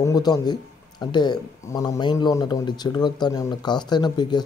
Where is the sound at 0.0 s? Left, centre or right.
Centre.